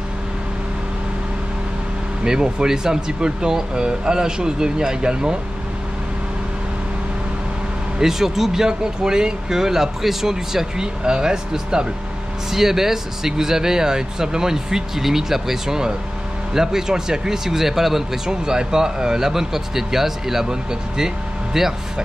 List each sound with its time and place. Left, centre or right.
2.2 s speech: centre
8.0 s speech: centre
21.5 s speech: centre